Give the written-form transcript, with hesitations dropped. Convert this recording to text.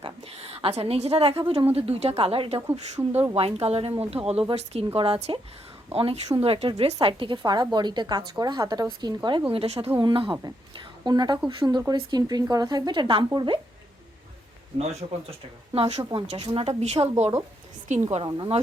আচ্ছা, নেক্সট যেটা দেখাবো এটার মধ্যে দুইটা কালার। এটা খুব সুন্দর ওয়াইন কালারের মধ্যে all over skin করা আছে, অনেক সুন্দর একটা ড্রেস, সাইড থেকে ফাড়া, বডিতে কাজ করা, হাতাটাও স্কিন করা এবং এটার সাথে ওড়না হবে। ওড়নাটা খুব সুন্দর করে স্ক্রিন প্রিন্ট করা থাকবে। এটার দাম পড়বে 950 টাকা। 950। ওড়নাটা বিশাল বড়, স্কিন করা ওড়না।